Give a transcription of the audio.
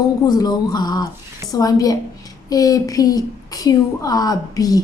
ခုစလုံးဟာစဝိုင်းပြက် APQRB။